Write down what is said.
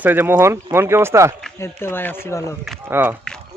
এই যে মোহন, মোহন কি অবস্থা? এই তো ভাই আছি ভালো। ও।